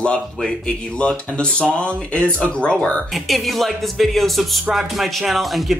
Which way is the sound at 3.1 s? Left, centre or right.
Centre.